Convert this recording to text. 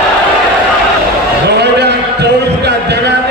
2024 का जनादेश।